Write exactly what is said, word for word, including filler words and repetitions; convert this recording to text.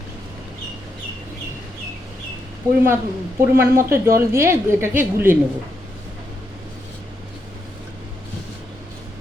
পরিমাণ পরিমাণ মতো জল দিয়ে এটাকে গুলে নেব।